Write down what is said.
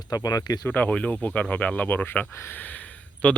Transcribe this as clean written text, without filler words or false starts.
ব্যবস্থাপনার কিছুটা হইলেও উপকার হবে, আল্লাহ ভরসা। তো।